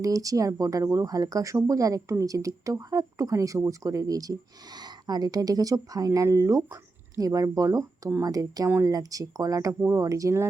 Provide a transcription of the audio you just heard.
দিয়েছি, আর বর্ডারগুলো হালকা সবুজ, আর একটু নিচের দিকটাও একটুখানি সবুজ করে দিয়েছি। আর এটা দেখেছো ফাইনাল লুক। এবার বলো তোমাদের কেমন লাগছে? কলাটা পুরো অরিজিনাল।